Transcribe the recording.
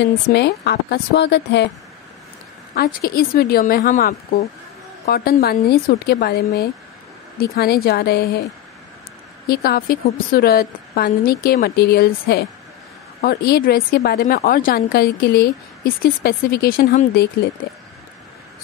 में आपका स्वागत है। आज के इस वीडियो में हम आपको कॉटन बांधनी सूट के बारे में दिखाने जा रहे हैं। ये काफ़ी खूबसूरत बांधनी के मटेरियल्स है और ये ड्रेस के बारे में और जानकारी के लिए इसकी स्पेसिफिकेशन हम देख लेते हैं।